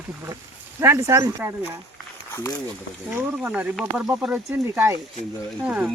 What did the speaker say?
రండి సార్, ఇస్తాడుగా. ఊరుకున్నారు. బొబ్బరి బొబ్బరి వచ్చింది కాయ.